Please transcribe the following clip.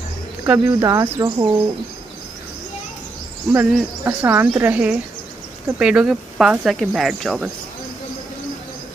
कभी उदास रहो, मन अशांत रहे तो पेड़ों के पास जाके बैठ जाओ बस।